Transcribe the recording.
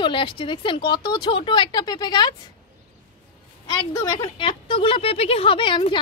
চলে আসছে, দেখছেন কত ছোট একটা পেঁপে গাছ একদম। এখন এতগুলো পেঁপে কি হবে আমি।